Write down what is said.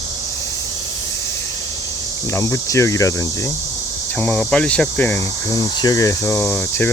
남부 지역이라든지 장마가 빨리 시작되는 그런 지역에서 재배.